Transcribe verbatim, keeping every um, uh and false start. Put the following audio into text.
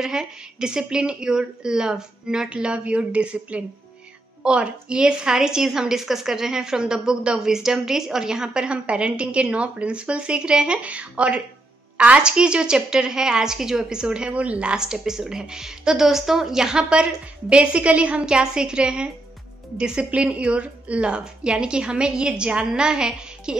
है discipline your love, not love your discipline. और ये सारी चीज़ हम डिस्कस कर रहे हैं from the book The Wisdom Bridge. और यहाँ पर हम पेरेंटिंग के नौ प्रिंसिपल सीख रहे हैं। और आज की जो चैप्टर है, आज की जो एपिसोड है, वो लास्ट एपिसोड है। तो दोस्तों, यहाँ पर बेसिकली हम क्या सीख रहे हैं? Discipline your love, यानी कि हमें ये जानना है कि।